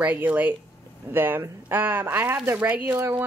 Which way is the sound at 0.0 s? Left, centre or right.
Right.